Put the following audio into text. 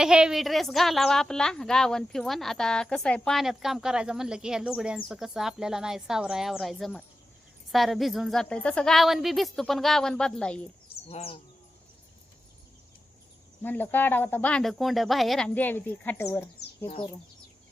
Heavy dress घालावा आपला गावन फिवन. आता कसं आहे, पाण्यात काम करायचं म्हणलं की ह्या लुगड्यांचं कसं आपल्याला नाही सावराय आवराय जमत, सारं भिजून जातंय. तसं गावन बी भिजतो, पण गावन बदला येईल. म्हणलं काढावं आता भांड कोंड बाहेर आणि द्यावी ती खाटवर हे करून.